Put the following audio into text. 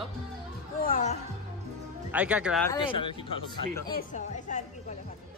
Hay que aclarar que es alérgico a los gatos. Eso, es alérgico a los gatos.